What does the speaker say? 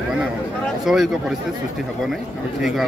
ମାନେ ଅସ୍ୱାଭାବିକ ପରିସ୍ଥିତି ସୃଷ୍ଟି ହେବ ନାହିଁ। ଆମେ ଠିକ୍।